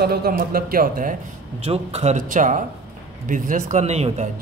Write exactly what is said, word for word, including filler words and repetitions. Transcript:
का मतलब क्या होता है, जो खर्चा बिजनेस का नहीं होता है।